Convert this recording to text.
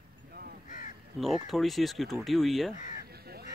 नोक थोड़ी सी इसकी टूटी हुई है।